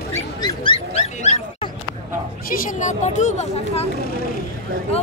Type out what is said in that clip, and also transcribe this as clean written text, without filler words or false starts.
شیشن نا پٹو بسا۔